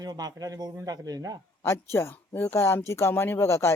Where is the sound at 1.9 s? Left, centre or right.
Left.